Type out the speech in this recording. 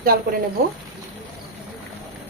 জাল করে নেব।